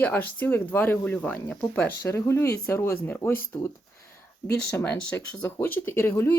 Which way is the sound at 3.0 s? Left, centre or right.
Left.